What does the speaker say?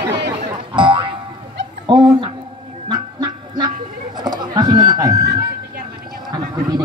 Oh, nak, nak, nak, nak. Kasih nak ai. Anak bibini.